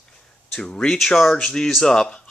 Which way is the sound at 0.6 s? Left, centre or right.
Centre.